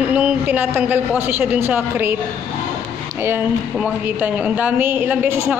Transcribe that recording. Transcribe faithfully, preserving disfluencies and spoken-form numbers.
Nung tinatanggal ko kasi siya dun sa crate, ayan, kung makikita nyo. Ang dami, ilang beses na.